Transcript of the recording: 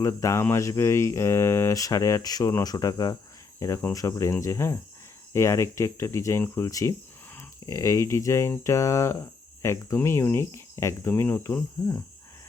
দাম আসবে ওই 850-900 টাকা এরকম সব রেঞ্জে। হ্যাঁ, এই আরেকটি একটা ডিজাইন খুলছি। এই ডিজাইনটা একদমই ইউনিক, একদমই নতুন। হ্যাঁ।